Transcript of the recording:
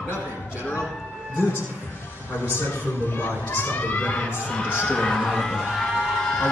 Nothing, General. Good. I was sent from Mumbai to stop the rebels from destroying Malabar.